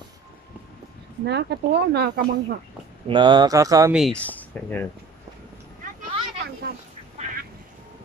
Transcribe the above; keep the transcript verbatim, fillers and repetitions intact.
Nakakatuwa o nakakamangha? Nakaka-amaze. Ayan.